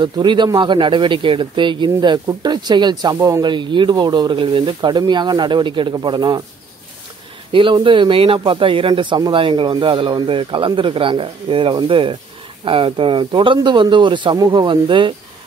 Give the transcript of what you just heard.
துரிதமாக நடவடிக்கை எடுத்து இந்த குற்றச்செயல் சம்பவங்களில் ஈடுபடுபவர்கள் வந்து கடுமையாக நடவடிக்கை எடுக்கப்படணும். இதில் வந்து மெயினாக பார்த்தா இரண்டு சமுதாயங்கள் வந்து அதில் வந்து கலந்துருக்கிறாங்க. இதில் வந்து தொடர்ந்து வந்து ஒரு சமூகம் வந்து